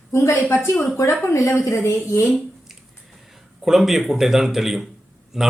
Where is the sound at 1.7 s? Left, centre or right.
Left.